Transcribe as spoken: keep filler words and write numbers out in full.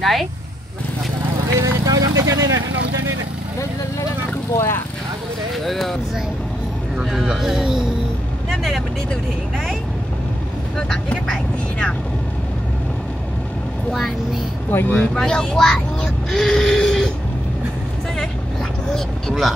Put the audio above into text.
Đấy. Đây, đây, cho cho trên đây này, trên đây này. Lên lên lên lên rồi à. Hôm nay là mình đi từ thiện đấy. Tôi tặng cho các bạn gì nào? Quà nè. Quà gì? Quà gì? Quà như. Sao vậy? Lạnh. Cũng lạnh.